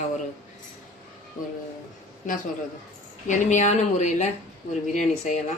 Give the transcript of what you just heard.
ஒரு ஒரு என்ன சொல்கிறது, எளிமையான முறையில் ஒரு பிரியாணி செய்யலாம்.